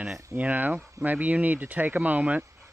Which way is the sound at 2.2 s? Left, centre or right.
Right.